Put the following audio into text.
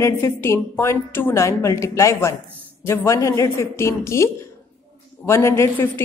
115.29 multiply 1। जब 115 की 115।